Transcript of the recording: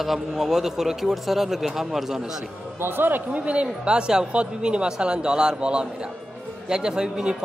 مواد خوراکی ورسره لږ هم ارزانه شي. بازار که می‌بینیم بعضی اوقات ببینیم مثلا دلار بالا می‌ره، یک دفعه ببینی.